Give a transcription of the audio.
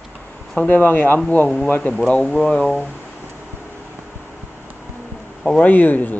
상대방의 안부가 궁금할 때 뭐라고 물어요? How are you? 이러죠.